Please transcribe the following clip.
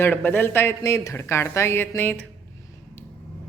धड बदलता येत नाही, धड काढता येत नाहीत.